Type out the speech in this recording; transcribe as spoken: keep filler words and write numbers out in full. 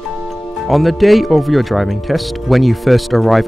On the day of your driving test, when you first arrive